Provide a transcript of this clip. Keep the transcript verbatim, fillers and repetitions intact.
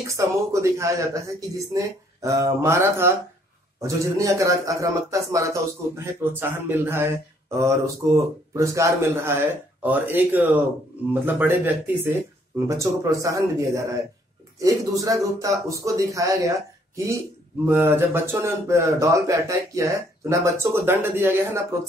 एक समूह को दिखाया जाता है कि जिसने आ, मारा था और जो जितनी आक्रामकता से मारा था उसको उतना ही प्रोत्साहन मिल रहा है और उसको पुरस्कार मिल रहा है, और एक मतलब बड़े व्यक्ति से बच्चों को प्रोत्साहन भी दिया जा रहा है। एक दूसरा ग्रुप था, उसको दिखाया गया कि जब बच्चों ने डॉल पे अटैक किया है तो ना बच्चों को दंड दिया गया है ना प्रोत्साहन।